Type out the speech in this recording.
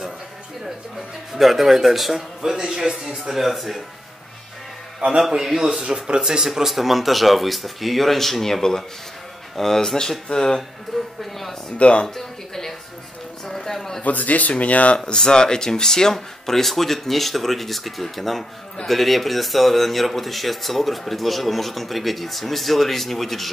Фотографирую. Да, давай дальше. В этой части инсталляции она появилась уже в процессе просто монтажа выставки. Ее раньше не было. Значит, Друг принес бутылки, коллекцию свою. «Золотая молодежь». Вот здесь у меня за этим всем происходит нечто вроде дискотеки. Нам галерея предоставила неработающий осциллограф, предложила, может, он пригодится. И мы сделали из него диджей.